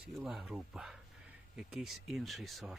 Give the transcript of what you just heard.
Ціла група. Якийсь інший сорт.